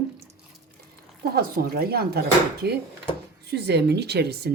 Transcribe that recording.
Daha sonra yan taraftaki süzeğimin içerisine.